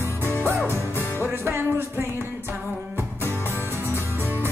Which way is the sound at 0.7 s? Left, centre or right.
Right.